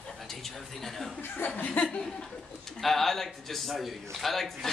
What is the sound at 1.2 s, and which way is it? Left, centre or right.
Speech, left.